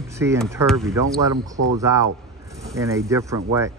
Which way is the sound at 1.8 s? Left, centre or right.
Centre.